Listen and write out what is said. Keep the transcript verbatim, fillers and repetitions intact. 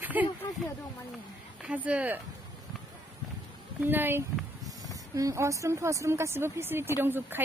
हाजो दं माने। हाजो नै वासरुम थवासरुम गासिबो फेसिलिटि दंजोबखायो।